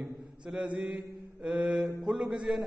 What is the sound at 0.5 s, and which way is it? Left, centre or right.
A man's voice, centre.